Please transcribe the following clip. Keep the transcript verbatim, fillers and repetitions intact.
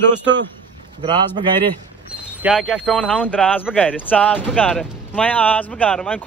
दोस्तों द्रास बह गर, क्या क्या पेवन हाउन, द्रास बह गर, ژاس بہٕ گرٕ, وۄنۍ آس بہٕ گرٕ وۄنۍ۔